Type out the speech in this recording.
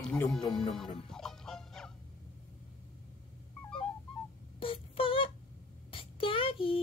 Nom nom nom nom. But Daddy.